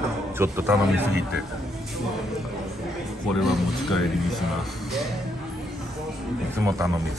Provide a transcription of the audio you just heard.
ちょっと頼みすぎて、これは持ち帰りにします。いつも頼みす